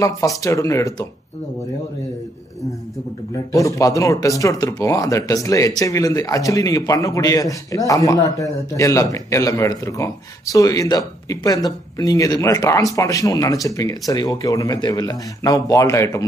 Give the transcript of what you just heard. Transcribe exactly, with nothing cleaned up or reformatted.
First எய்டுன்னு எடுத்தோம். இல்லை, ஒரே ஒரு இது மட்டும் பிளட். ஒரு பதினோரு டெஸ்ட் எடுத்திருப்போம். அந்த டெஸ்ட்ல ஹெச்ஐவிலேருந்து ஆக்சுவலி நீங்க பண்ணக்கூடிய, ஆமா, எல்லாமே எல்லாமே எடுத்திருக்கோம். ஸோ இந்த இப்போ இந்த நீங்க இதுக்கு முன்னாடி டிரான்ஸ்பிளான்டேஷன் ஒன்று நினைச்சிருப்பீங்க. சரி, ஓகே, ஒன்றுமே தேவையில்லை, நம்ம பால்ட் ஆயிட்டோம்.